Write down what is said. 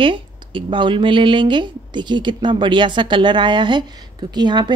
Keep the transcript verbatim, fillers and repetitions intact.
एक बाउल में ले लेंगे। देखिए कितना बढ़िया सा कलर आया है, क्योंकि यहाँ पे।